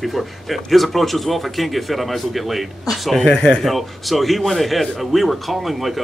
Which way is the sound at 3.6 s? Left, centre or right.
Centre.